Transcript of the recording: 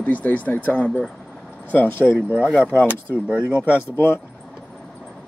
These things take time, bro. Sounds shady, bro. I got problems too, bro. You gonna pass the blunt?